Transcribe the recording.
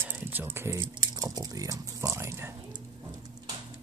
It's okay, Bumblebee, I'm fine.